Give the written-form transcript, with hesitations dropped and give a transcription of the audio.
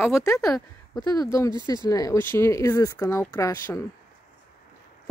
А вот этот дом действительно очень изысканно украшен.